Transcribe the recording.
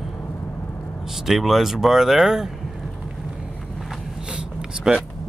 Stabilizer bar there. Spent